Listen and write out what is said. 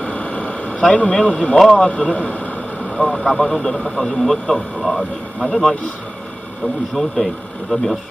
Saindo menos de moto, né? Então acaba não dando pra fazer motovlog. Mas é nóis. Tamo junto aí. Deus abençoe.